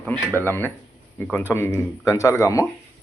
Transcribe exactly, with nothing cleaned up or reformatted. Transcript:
మొత్తం బెల్లంని ఇంకొంచెం దంచాలి కాము.